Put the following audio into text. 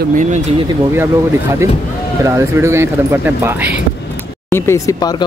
जो main main चीज़ें थी वो भी आप लोगों को दिखा दी। फिलहाल इस वीडियो को यहीं ख़त्म करते हैं, बाय। यहीं पे इसी पार्क।